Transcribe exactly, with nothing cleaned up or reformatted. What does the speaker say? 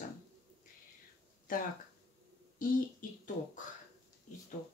Так, и итог. Итог.